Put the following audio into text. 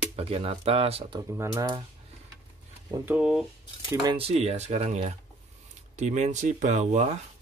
Bagian atas atau gimana. Untuk dimensi ya sekarang ya. Dimensi bawah.